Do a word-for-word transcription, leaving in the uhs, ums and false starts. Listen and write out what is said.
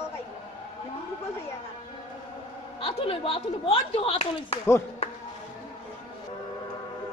আতো লইব, আতো লইব, ওই তো আতো লইছে। ধর।